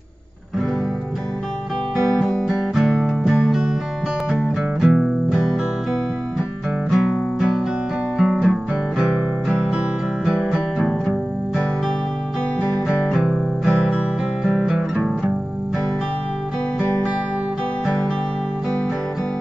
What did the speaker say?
(no speech)